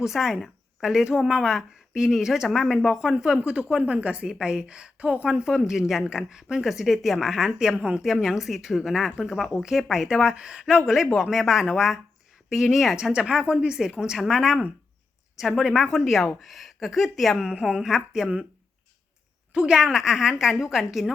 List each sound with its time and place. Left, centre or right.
0.0 s a woman's voice: centre
8.0 s speech: centre
13.0 s speech: centre
14.0 s speech: centre
17.4 s speech: centre
19.5 s speech: centre